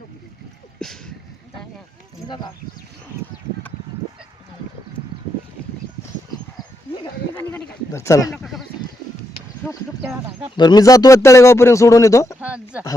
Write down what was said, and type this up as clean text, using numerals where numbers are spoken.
चला बरं, मी जातो तळेगावपर्यंत सोडून येतो. हा, जा.